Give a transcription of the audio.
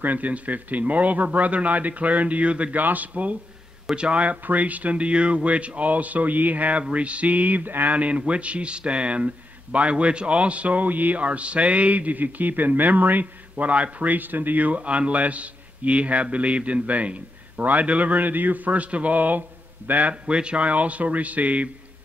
Corinthians 15. Moreover, brethren, I declare unto you the gospel which I preached unto you, which also ye have received, and in which ye stand, by which also ye are saved, if you keep in memory what I preached unto you, unless ye have believed in vain. For I delivered unto you first of all that which I also received,